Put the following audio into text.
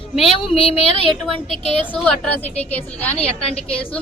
మేము మీ మీద ఎటువంటి కేసు, అట్రాసిటీ కేసులు కానీ ఎట్లాంటి కేసు.